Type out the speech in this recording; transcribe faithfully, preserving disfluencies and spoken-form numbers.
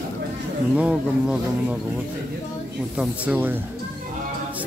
Много, много, много. Вот, вот там целые.